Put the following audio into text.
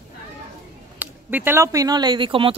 ¿Viste la opinión, Lady? ¿Cómo tú